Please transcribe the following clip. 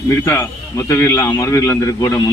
మిగతా మృతవీరుల అమరవీరులందరికీ కూడా.